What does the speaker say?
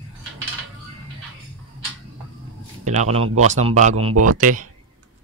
Kailangan ko na magbukas ng bagong bote.